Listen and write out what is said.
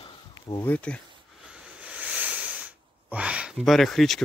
Ловити. Берег річки.